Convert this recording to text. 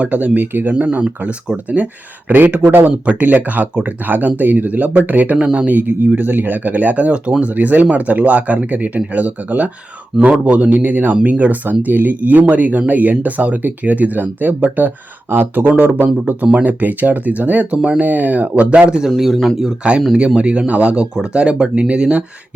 ಮಟ್ಟದ ಮೇಕೆಗಳನ್ನ ನಾನು ಕಳಿಸ್ಕೊಡ್ತೇನೆ. ರೇಟ್ ಕೂಡ ಒಂದು ಪಟ್ಟಿ ಲೆಕ್ಕ ಹಾಕ್ಕೊಟ್ಟಿರ್ತೀನಿ, ಹಾಗಂತ ಏನಿರೋದಿಲ್ಲ. ಬಟ್ ರೇಟನ್ನು ನಾನು ಈಗ ಈ ವಿಡಿಯೋದಲ್ಲಿ ಹೇಳೋಕ್ಕಾಗಲ್ಲ, ಯಾಕಂದರೆ ಅವ್ರು ತೊಗೊಂಡು ರಿಸೇಲ್ ಮಾಡ್ತಾರಲ್ವ, ಆ ಕಾರಣಕ್ಕೆ ರೇಟನ್ನು ಹೇಳೋದಕ್ಕಾಗಲ್ಲ. ನೋಡ್ಬೋದು, ನಿನ್ನೆ ದಿನ ಅಮೀನಗಡ ಸಂತೆಯಲ್ಲಿ ಈ ಮರಿಗಳನ್ನ 8,000ಕ್ಕೆ ಕೇಳ್ತಿದ್ರಂತೆ. ಬಟ್ ತೊಗೊಂಡವ್ರು ಬಂದ್ಬಿಟ್ಟು ತುಂಬಾ ಪೇಚಾಡ್ತಿದ್ರು, ಅಂದರೆ ತುಂಬಾ ಒದ್ದಾಡ್ತಿದ್ರು. ಇವ್ರಿಗೆ ಇವ್ರು ಕಾಯಂ ನನಗೆ ಮರಿಗಳನ್ನ ಅವಾಗ ಕೊಡ್ತಾರೆ. ಬಟ್ ನಿನ್ನೆ ದಿನ.